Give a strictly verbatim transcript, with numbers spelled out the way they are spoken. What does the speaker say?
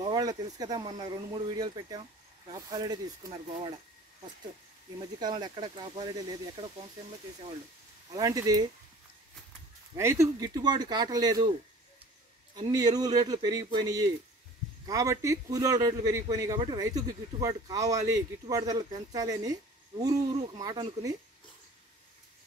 గోవాడలో తెలుసు కదా, మొన్న రెండు మూడు వీడియోలు పెట్టాం. క్రాప్ హాలిడే తీసుకున్నారు గోవాడ ఫస్ట్. ఈ మధ్యకాలంలో ఎక్కడ క్రాప్ హాలిడే లేదు, ఎక్కడ కోనసీమలో చేసేవాళ్ళు. అలాంటిది రైతుకు గిట్టుబాటు కావటం, అన్ని ఎరువుల రేట్లు పెరిగిపోయినాయి కాబట్టి, కూలీల రేట్లు పెరిగిపోయినాయి కాబట్టి రైతుకు గిట్టుబాటు కావాలి, గిట్టుబాటు ధరలు పెంచాలి అని ఊరు ఊరు ఒక మాట అనుకుని.